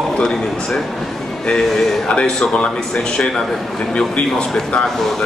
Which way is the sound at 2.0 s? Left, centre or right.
Left.